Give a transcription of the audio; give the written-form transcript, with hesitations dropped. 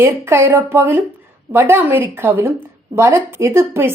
மேற்கு ஐரோப்பாவிலும் வட அமெரிக்காவிலும் பலத்த எதிர்ப்பை.